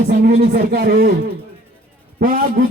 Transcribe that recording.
સંઘવીની સરકાર હોય, પણ આ.